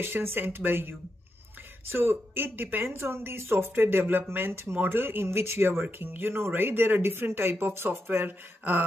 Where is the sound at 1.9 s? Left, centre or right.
Right.